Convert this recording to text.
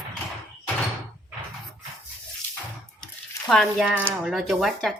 ความยาวเราจะวัดจาก